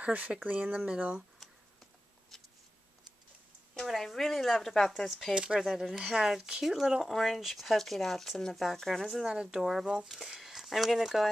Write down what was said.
Perfectly in the middle. And what I really loved about this paper that it had cute little orange polka dots in the background. Isn't that adorable? I'm going to go